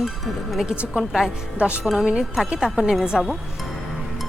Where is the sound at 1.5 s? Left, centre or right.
Right.